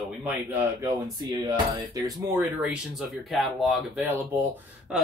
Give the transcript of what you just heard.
We might go and see if there's more iterations of your catalog available.